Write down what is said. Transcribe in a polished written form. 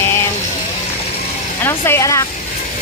And, anong sa'yo, anak?